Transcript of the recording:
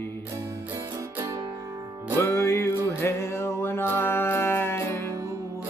Were you here when I